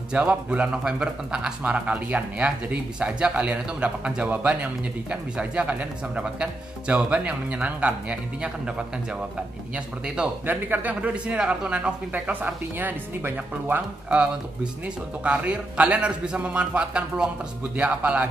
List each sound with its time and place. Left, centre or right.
0.1 s speech: centre
10.0 s speech: centre
10.4 s speech: right